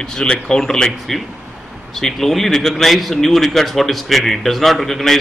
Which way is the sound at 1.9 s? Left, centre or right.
Centre.